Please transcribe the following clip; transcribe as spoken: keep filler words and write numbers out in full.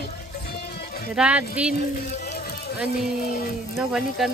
रात दिन अनि नभनिकन।